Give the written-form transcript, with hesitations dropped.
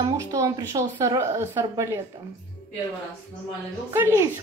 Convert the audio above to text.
Потому что он пришел с арбалетом. Первый раз нормально вел. Колечко.